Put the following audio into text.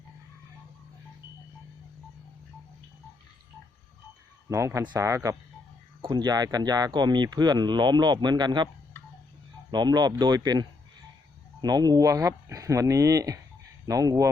น้องพรรษากับ คุณยายกัญญาก็มีเพื่อนล้อมรอบเหมือนกันครับ ล้อมรอบโดยเป็น น้องวัวครับ วันนี้ น้องวัว